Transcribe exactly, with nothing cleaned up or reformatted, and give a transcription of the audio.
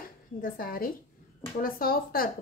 இந்த சாரீ இவ்வளோ சாஃப்டாக இருக்குது.